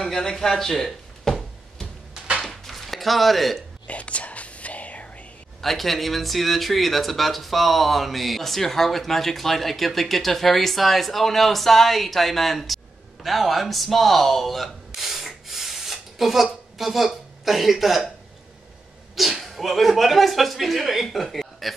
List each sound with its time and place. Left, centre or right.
0.0 s speech: centre
2.4 s a sound: centre
3.8 s whispering: left
5.6 s speech: centre
15.0 s a sound: centre
16.7 s a woman's voice: centre
19.1 s speech: centre